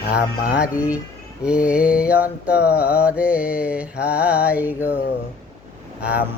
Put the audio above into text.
আমারি এ অন্তরে হাই গো।